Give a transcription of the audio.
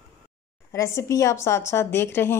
Recipe आप साथ साथ देख रहे।